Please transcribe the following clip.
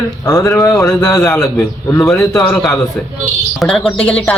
আমাদের আবার অনেক জায়গায় যাওয়া লাগবে, অন্য বাড়িতে তো আরো কাজ আছে। অর্ডার করতে গেলে।